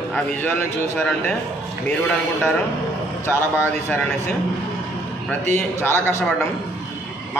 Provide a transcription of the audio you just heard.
ఆ విజువల్ని చూసారంటే మీరు కూడా అనుకుంటారు చాలా బాగా తీశారనేసి. చాలా కష్టపడ్డాం.